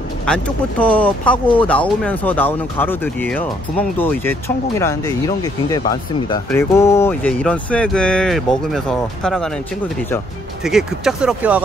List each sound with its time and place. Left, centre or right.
0.3 s speech: centre